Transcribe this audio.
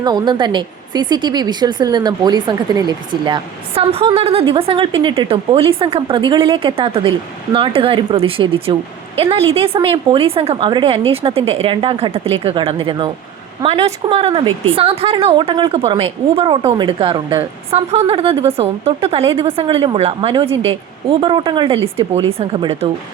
ഒന്നും തന്നെ CCTV വിഷ്വൽസിൽ നിന്നും പോലീസ് സംഘത്തിന് ലഭിച്ചില്ല. സംഭവം നടന്ന ദിവസങ്ങൾ പിന്നിട്ടിട്ടും പോലീസ് സംഘം പ്രതികളിലേക്ക് എത്താത്തതിൽ നാട്ടുകാരും പ്രതിഷേധിച്ചു. എന്നാൽ ഇതേ സമയം പോലീസ് സംഘം അവരുടെ അന്വേഷണത്തിന്റെ രണ്ടാം ഘട്ടത്തിലേക്ക് കടന്നിരുന്നു. മനോജ് കുമാർ എന്ന വ്യക്തി സാധാരണ ഓട്ടങ്ങൾക്ക് പുറമെ ഊബർ ഓട്ടവും എടുക്കാറുണ്ട്. സംഭവം നടന്ന ദിവസവും തൊട്ട് തലേ ദിവസങ്ങളിലുമുള്ള മനോജിന്റെ ഊബർ ഓട്ടങ്ങളുടെ ലിസ്റ്റ് പോലീസ് സംഘം എടുത്തു.